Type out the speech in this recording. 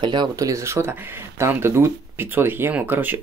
Халяву, то ли за что-то. Там дадут 500 гемов. Короче,